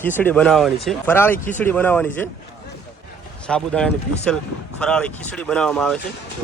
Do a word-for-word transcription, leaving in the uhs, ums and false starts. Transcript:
ખીચડી બનાવવાની છે, ફરાળી ખીચડી બનાવવાની છે. સાબુદાણાની સ્પેશિયલ ફરાળી ખીચડી બનાવવામાં આવે છે.